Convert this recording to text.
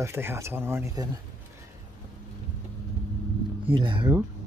Birthday hat on or anything. Hello.